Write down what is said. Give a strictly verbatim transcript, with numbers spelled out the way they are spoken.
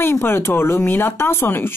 İmparatorluğu milattan sonra üç.